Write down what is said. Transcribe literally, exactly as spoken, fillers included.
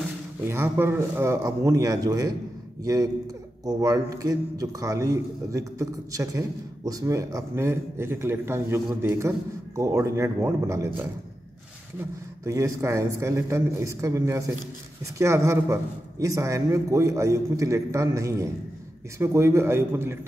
और यहाँ पर अमोनिया जो है ये कोबाल्ट के जो खाली रिक्त कक्षक है उसमें अपने एक एक इलेक्ट्रॉन युग्म देकर कोऑर्डिनेट बॉन्ड बना लेता है, ठीक है ना। तो ये इसका आयन, इसका इलेक्ट्रॉन, इसका विन्यास है। इसके आधार पर इस आयन में कोई अयुग्मित इलेक्ट्रॉन नहीं है, इसमें कोई भी अयुग्मित इलेक्ट्रॉन।